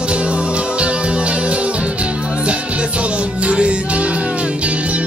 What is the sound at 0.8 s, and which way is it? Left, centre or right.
Music, right.